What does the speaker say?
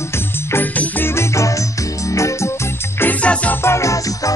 Here we go. It's a sufferer's.